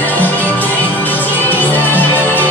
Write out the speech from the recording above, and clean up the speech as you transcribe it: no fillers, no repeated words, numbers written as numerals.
(no speech)